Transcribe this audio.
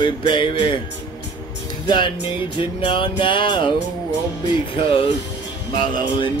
Baby, 'cause I need to know now, oh, because my lonely.